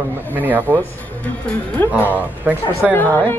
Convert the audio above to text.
From Minneapolis. Aw, thanks for saying hi.